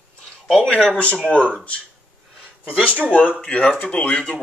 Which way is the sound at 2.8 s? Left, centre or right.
Right.